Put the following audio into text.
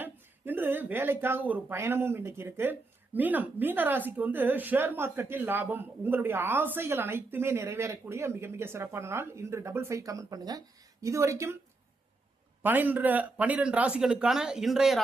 இன்று வேலைக்காக ஒரு பயணமும் இன்னைக்கு இருக்கு. மீன ராசிக்கு வந்து ஷேர் மார்க்கெட்டில் லாபம், உங்களுடைய ஆசைகள் அனைத்துமே நிறைவேறக்கூடிய மிக மிக சிறப்பான நாள் இன்று. 55 கமெண்ட் பண்ணுங்க. இதுவரைக்கும் 12 ராசிகளுக்கான இன்றைய.